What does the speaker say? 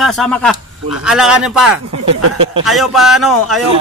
Sama ka. Alanganin pa. Ayaw pa ano, ayaw.